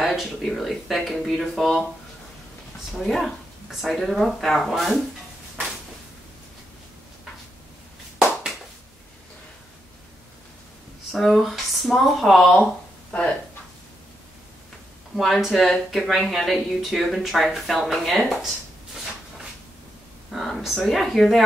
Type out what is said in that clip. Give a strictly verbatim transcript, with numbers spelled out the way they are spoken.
Edge. It'll be really thick and beautiful. So yeah, excited about that one. So small haul, but wanted to give my hand at YouTube and try filming it. Um, so yeah, here they